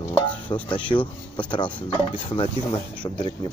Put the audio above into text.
Вот, все стащил, постарался без фанатизма, чтобы директ не.